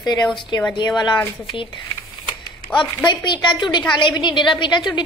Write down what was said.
फिर है उसके बाद ये वाला आंसर शीट। अब भाई पीकाचू दिखाने भी नहीं दे रहा, पीकाचू।